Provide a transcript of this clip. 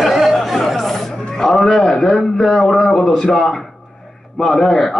あのね、全然俺らのこと知らん。まあね。